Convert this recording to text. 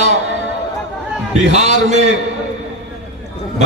बिहार में।